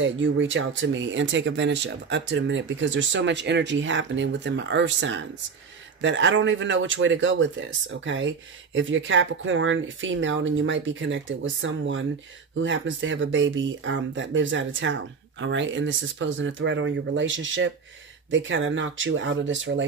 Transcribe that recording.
That you reach out to me and take advantage of up to the minute, because there's so much energy happening within my earth signs that I don't even know which way to go with this, okay? If you're Capricorn, female, then you might be connected with someone who happens to have a baby that lives out of town, all right? And this is posing a threat on your relationship. They kind of knocked you out of this relationship.